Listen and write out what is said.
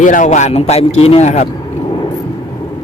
ที่เราหว่านลงไปเมื่อกี้เนี่ยครับ